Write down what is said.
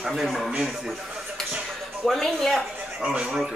How many more minutes is it? 1 minute left. Oh, okay.